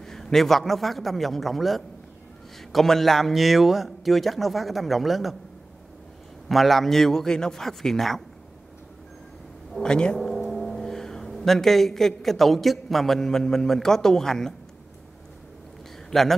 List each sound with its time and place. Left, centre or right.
0.0 s a man's voice: centre
6.5 s a man's voice: centre
9.8 s a man's voice: centre
10.1 s speech: centre
16.1 s speech: centre